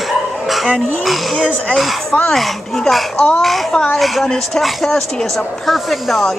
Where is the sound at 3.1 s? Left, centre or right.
Centre.